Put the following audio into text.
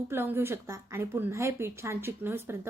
तूप लावून घेऊ शकता आणि पुन्हा हे पीठ छान चिकन होईपर्यंत.